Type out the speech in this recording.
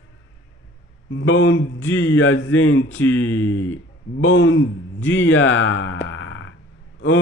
Bom dia, gente! Bom dia!